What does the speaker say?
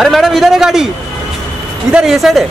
अरे मैडम इधर है गाड़ी, इधर ये साइड है।